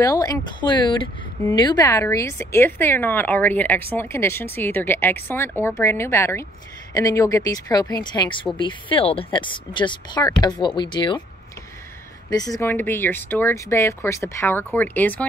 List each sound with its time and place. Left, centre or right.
0.0 s speech: centre
12.3 s speech: centre